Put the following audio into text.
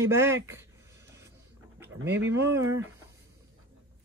Back. Or maybe more.